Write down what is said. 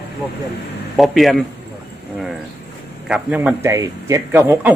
บ่เปลี่ยน บ่เปลี่ยน เออครับยังมั่นใจ7กับ6เอ้า